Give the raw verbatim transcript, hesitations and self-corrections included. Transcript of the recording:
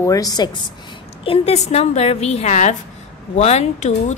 Six. In this number we have one, two,